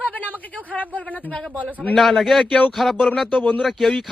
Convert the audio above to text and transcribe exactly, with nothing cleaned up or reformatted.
হবে না, আমাকে কেউ খারাপ বলবে না, তুমি আগে বলো সবাই। না না, কে- কেউ খারাপ বলবে না। তো বন্ধুরা, কেউই।